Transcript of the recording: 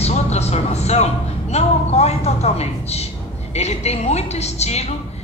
Sua transformação não ocorre totalmente. Ele tem muito estilo.